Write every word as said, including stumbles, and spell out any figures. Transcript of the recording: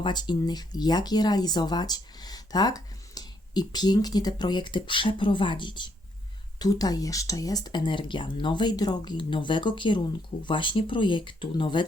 Innych, jak je realizować, tak? I pięknie te projekty przeprowadzić. Tutaj jeszcze jest energia nowej drogi, nowego kierunku, właśnie projektu, nowego.